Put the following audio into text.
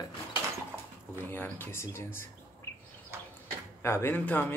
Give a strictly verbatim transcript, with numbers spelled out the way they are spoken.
Bugün yarın kesileceğiz. Ya benim tahminim.